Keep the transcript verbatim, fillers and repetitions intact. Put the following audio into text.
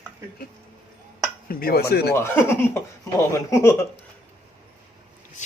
บีว่าซื่อ หม้อมันหัวหม้อมันหัว